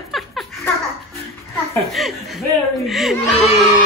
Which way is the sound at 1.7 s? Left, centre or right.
Centre.